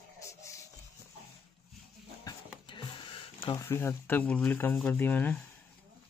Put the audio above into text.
काफ़ी हद तक बुलबुले कम कर दी मैंने।